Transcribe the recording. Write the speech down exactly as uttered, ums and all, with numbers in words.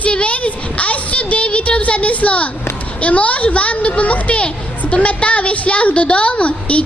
Винець аж сюди вітром занесло. Я можу вам допомогти. Запам'ятав я шлях додому і.